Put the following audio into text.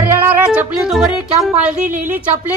ಚಪ್ಪಲಿ ತಗೋರಿ, ಕೆಂಪ್, ಹಳದಿ, ನೀಲಿ ಚಪ್ಪಲಿ.